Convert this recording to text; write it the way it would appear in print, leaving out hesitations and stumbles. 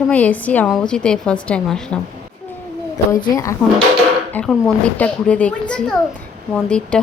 সময় এসেছি, আমাবুচিতে first time আসলাম। তো ওই যে এখন এখন মন্দিরটা ঘুরে দেখছি। মন্দিরটা।